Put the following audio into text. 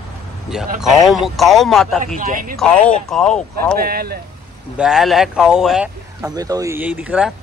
जय काओ, काओ माता की जय। काओ काओ काओ बैल है, काओ है, हमें तो यही दिख रहा है।